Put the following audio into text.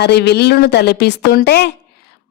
హరివిల్లును తలపిస్తుంటే.